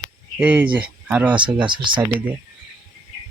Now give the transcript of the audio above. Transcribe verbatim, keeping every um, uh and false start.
এই যে আরও আছে গাছের সাইডে দিয়ে।